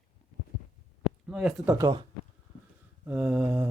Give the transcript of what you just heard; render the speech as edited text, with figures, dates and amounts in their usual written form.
No jest to taka.